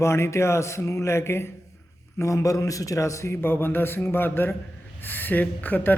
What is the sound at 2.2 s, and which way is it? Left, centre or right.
A man's voice, left.